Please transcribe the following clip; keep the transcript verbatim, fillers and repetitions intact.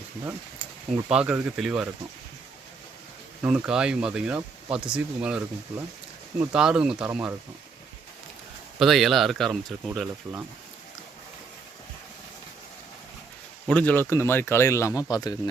அப்படின்னா உங்களுக்கு பார்க்குறதுக்கு தெளிவாக இருக்கும். இன்னொன்று காயும் பார்த்தீங்கன்னா பத்து சீப்புக்கு மேலே இருக்கும் ஃபுல்லாக. உங்களுக்கு தாறு உங்கள் தரமாக இருக்கும். இப்போ தான் இலை அறுக்க ஆரம்பிச்சிருக்கும் வீடு இலை ஃபுல்லாக. முடிஞ்ச அளவுக்கு இந்த மாதிரி களை இல்லாமல் பார்த்துக்குங்க.